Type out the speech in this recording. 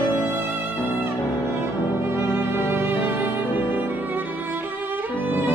(no speech)